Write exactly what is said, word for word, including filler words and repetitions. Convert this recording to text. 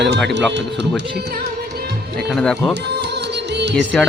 ঘাটি ব্লগ থেকে শুরু করছি। এখানে দেখো, কেশিয়াড়া।